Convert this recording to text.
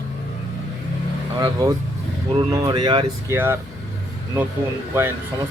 আমরা বহুত পুরনো, রেয়ার, স্কেয়ার, নতুন কয়েন সমস্ত।